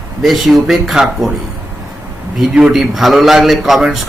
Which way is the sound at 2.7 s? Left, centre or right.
Centre.